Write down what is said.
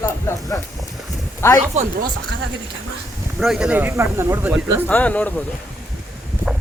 Hi. Bro, ಸಖತ್ತಾಗಿದೆ camera. Bro, ಇದೆಲ್ಲ edit ಮಾಡಿ ನಾನು ನೋಡ್ಬೋದು. ಹಾಂ, ನೋಡ್ಬೋದು.